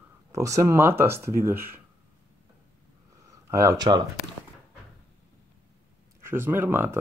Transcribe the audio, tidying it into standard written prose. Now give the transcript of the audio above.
Pa vse matast vidiš. A ja, očala. Še zmeraj matast.